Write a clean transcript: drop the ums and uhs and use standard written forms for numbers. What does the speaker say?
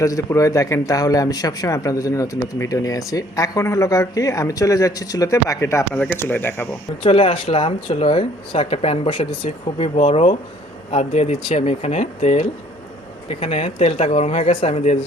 যদি পুরোই দেখেন তাহলে আমি সবসময় আপনাদের জন্য নতুন নতুন ভিডিও নিয়ে আসি। এখন হলো কি, আমি চলে যাচ্ছি চুলোতে, বাকিটা আপনাদেরকে চুলোয় দেখাবো। চলে আসলাম চুলোয়। একটা প্যান বসে দিচ্ছি, খুবই বড়, আর দিয়ে দিচ্ছি আমি এখানে তেল। এখানে তেলটা গরম হয়ে গেছে, আমি দিয়ে দিচ্ছি।